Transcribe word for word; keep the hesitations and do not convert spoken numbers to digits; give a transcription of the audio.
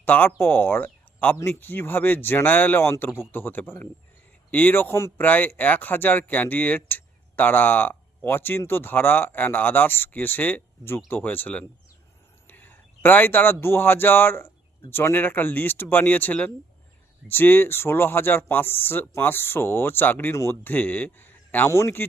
তারপর আপনি কিভাবে জেনারেলে অন্তর্ভুক্ত হতে পারেন। এইরকম প্রায় এক হাজার ক্যান্ডিডেট তারা অচিন্ত্য ধারা অ্যান্ড আদার্স কেসে যুক্ত হয়েছিলেন। প্রায় তারা দু হাজার জনের একটা লিস্ট বানিয়েছিলেন যে ষোলো হাজার পাঁচশো পাঁচশো চাকরির মধ্যে এমন কিছু।